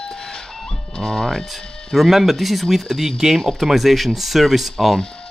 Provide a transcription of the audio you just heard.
Alright. Remember, this is with the game optimization service on.